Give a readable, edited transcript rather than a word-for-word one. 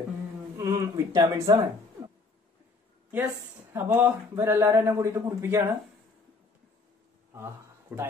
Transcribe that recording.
Vitamins ആണ്. Yes, അപ്പോ ഇവരെല്ലാരും എന്നെ കൂടിയിട്ട് കുടിപ്പിക്കാണ്.